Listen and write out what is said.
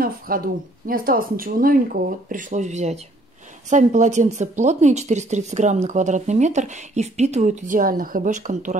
В ходу. Не осталось ничего новенького, вот пришлось взять. Сами полотенца плотные, 430 грамм на квадратный метр, и впитывают идеально, хэбэшка натуральная.